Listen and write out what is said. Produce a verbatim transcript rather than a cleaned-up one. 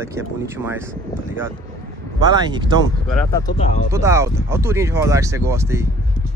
Aqui é bonito demais, tá ligado? Vai lá, Henrique, então. Agora ela tá toda alta. Toda alta. A alturinha de rodagem que você gosta aí.